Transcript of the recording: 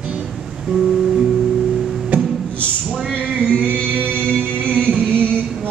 Sweet.